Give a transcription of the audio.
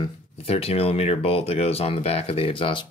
The 13 millimeter bolt that goes on the back of the exhaust.